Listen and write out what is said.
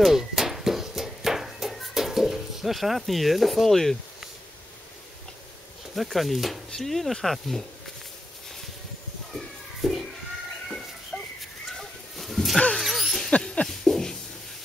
Zo. Dat gaat niet, hè? Dan val je. Dat kan niet. Zie je, dat gaat niet.